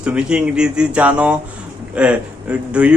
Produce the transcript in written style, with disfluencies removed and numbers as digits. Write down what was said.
তুমি কি ইংরেজি জানো? Do you